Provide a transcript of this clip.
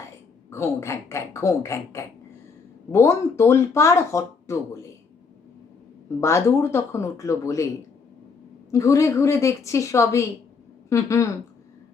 ঘোঁ ঘ্যাক ঘ্যাক ঘোঁ ঘ্যাক ঘ্যাক, বন তোলপাড় হট্ট বলে। বাদুড় তখন উঠল বলে, ঘুরে ঘুরে দেখছি সবই, হুম হুম।